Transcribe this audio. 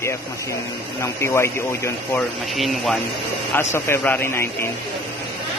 Machine ng PYD Odeon 4 Machine 1 as of February 19.